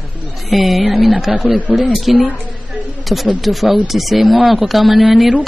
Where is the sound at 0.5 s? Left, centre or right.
Centre.